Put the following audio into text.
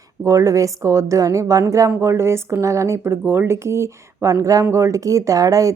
Gold వేసుకోవద్దు అని. 1 gram gold వేసుకున్నా కానీ ఇప్పుడు గోల్డ్కి 1 గ్రామ్ గోల్డ్కి తేడా.